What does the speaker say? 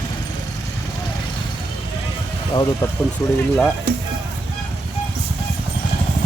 ಯಾವುದು ತಪ್ಪಿನ ಸುಳಿ ಇಲ್ಲ.